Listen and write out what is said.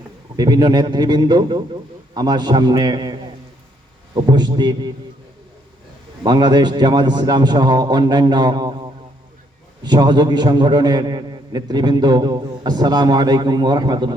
বিভিন্ন নেতৃবৃন্দ, আমার সামনে উপস্থিত বাংলাদেশ জামায়াতে ইসলামী সহ অন্যান্য সহযোগী সংগঠনের নেতৃবৃন্দ, আসসালামু আলাইকুম ওয়া রাহমাতুল্লাহ।